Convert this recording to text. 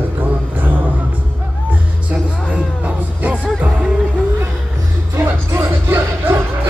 Going down.